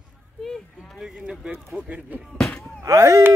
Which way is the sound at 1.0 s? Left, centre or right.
Centre.